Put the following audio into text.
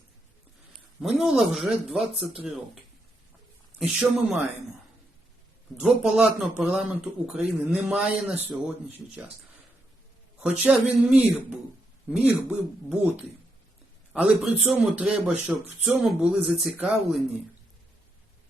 Минуло вже 23 роки. І що ми маємо? Двопалатного парламенту України немає на сьогоднішній час. Хоча він міг би бути. Але при цьому треба, щоб в цьому були зацікавлені.